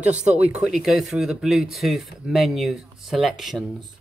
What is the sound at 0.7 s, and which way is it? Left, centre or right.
Speech, centre.